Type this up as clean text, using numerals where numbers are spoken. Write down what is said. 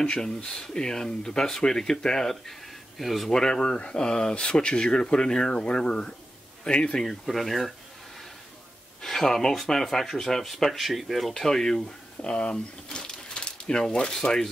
Dimensions, and the best way to get that is whatever switches you're going to put in here, or whatever, anything you put in here. Most manufacturers have spec sheet that'll tell you, you know, what size.